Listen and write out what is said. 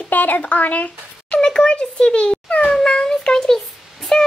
Bed of honor. And the gorgeous TV. Oh, Mom is going to be so